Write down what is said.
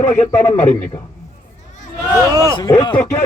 하겠다는 말입니까? 어떻게?